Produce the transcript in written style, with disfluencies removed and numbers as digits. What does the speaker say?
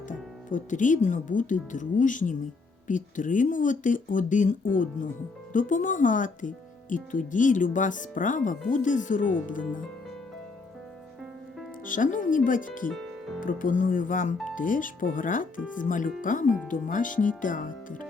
Потрібно бути дружніми, підтримувати один одного, допомагати, і тоді люба справа буде зроблена. Шановні батьки, пропоную вам теж пограти з малюками в домашній театр.